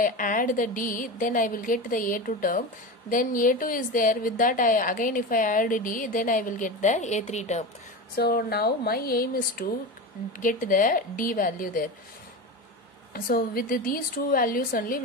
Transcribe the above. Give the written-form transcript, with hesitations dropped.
Add the d, then I will get the a2 term. Then a2 is there, with that I again if I add d, then I will get the a3 term. So now my aim is to get the d value there. So with these two values only